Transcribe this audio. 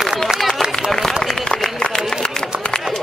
La mamá tiene trenza ahí.